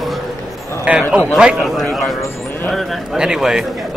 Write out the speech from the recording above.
And, oh, right. Anyway.